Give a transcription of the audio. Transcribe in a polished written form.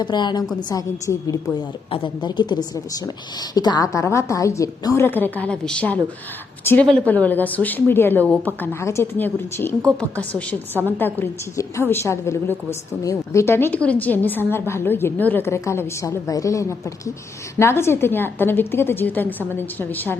ప్రయాణం కొనసాగించి విడిపోయారు. అదందరికీ తెలిసిన విషయమే. ఇక ఆ తర్వాత ఎన్నో రకరకాల విషయాలు చిలవలు పలువలుగా సోషల్ మీడియాలో ఓ పక్క నాగచైతన్య గురించి, ఇంకో పక్క సోషల్ సమంత గురించి ఎన్నో విషయాలు వెలుగులోకి వస్తూనే, వీటన్నిటి గురించి ఎన్ని సందర్భాల్లో ఎన్నో రకరకాల విషయాలు వైరల్ అయినప్పటికీ నాగచైతన్య తన వ్యక్తిగత జీవితానికి సంబంధించిన విషయాన్ని